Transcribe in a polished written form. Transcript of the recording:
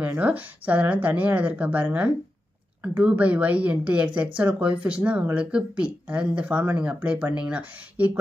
வேணும். ஸோ அதனால் தனியாக எழுதிருக்கேன் பாருங்கள். 2 by y into x, எக்ஸோட கோஎஃபிஷியன்ட் தான் உங்களுக்கு பி. அதாவது இந்த ஃபார்முலா நீங்கள் அப்ளை பண்ணிங்கன்னா ஈக்குவல்.